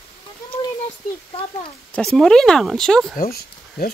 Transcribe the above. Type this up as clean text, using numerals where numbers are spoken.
Aquesta morena estic, papa. تاع سمورينا نشوف. Veus? Veus?